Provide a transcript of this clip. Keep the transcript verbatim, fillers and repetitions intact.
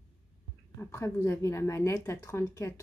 Après, vous avez la manette à trente-quatre.